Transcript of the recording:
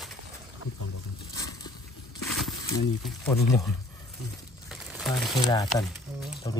พูดของดอก นั่นนี่ โอ้ นี่ดอก ปลาเชลาตัน ดอก